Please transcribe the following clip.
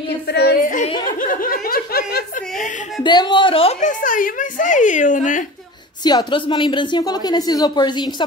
Que prazer também te conhecer. Demorou pra sair, mas saiu, né? Sim, ó, trouxe uma lembrancinha, eu coloquei nesse isoporzinho aqui só.